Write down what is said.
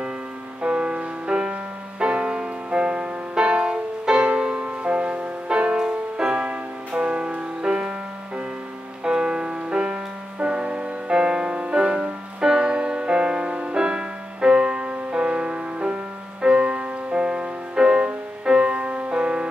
(no speech)